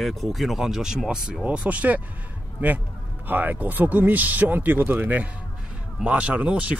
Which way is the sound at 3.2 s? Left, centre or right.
Right.